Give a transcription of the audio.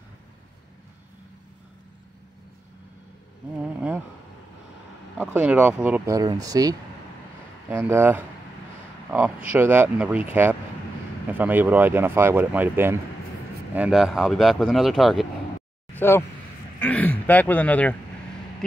All right, well, I'll clean it off a little better and see. And I'll show that in the recap if I'm able to identify what it might have been. And I'll be back with another target. So, back with another.